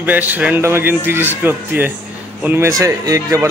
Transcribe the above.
Best फ्रेंडों में गिनती जिसकी होती है उनमें से एक।